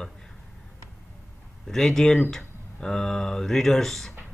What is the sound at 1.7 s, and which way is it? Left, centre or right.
Speech, centre.